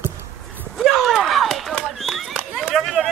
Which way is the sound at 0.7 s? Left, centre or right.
Centre.